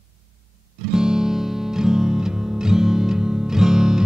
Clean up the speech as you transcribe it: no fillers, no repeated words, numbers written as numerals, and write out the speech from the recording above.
(no speech)